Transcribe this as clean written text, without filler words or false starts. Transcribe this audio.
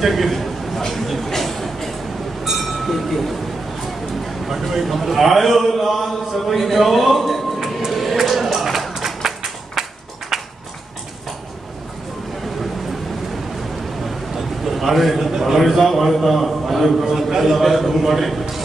آيو لال سڀئي چئو. هاڻي بالاڻي صاحب، هاڻي توهان پنهنجو ڪم ڪري لڳايو ڌوم هاڻي.